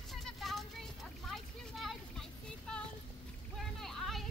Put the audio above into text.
For the boundaries of my two legs, my seat bones, where my eye